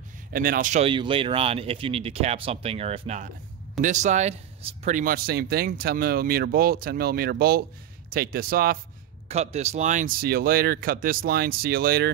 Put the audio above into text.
And then I'll show you later on if you need to cap something or if not. This side is pretty much same thing, 10 millimeter bolt, 10 millimeter bolt. Take this off, cut this line, see you later, cut this line, see you later.